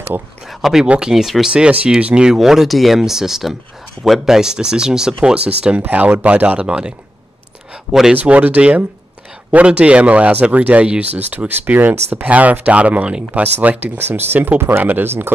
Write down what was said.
I'll be walking you through CSU's new WaterDM system, a web-based decision support system powered by data mining. What is WaterDM? WaterDM allows everyday users to experience the power of data mining by selecting some simple parameters and